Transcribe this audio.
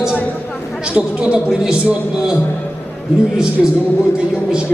Что кто-то принесет на блюдечке с голубой каемочкой.